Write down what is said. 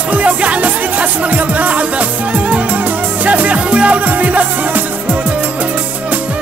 خويا وكاع الناس اللي تحس من قلبها عباس شافي خويا ونغمينا تفوت تفوت تفوت.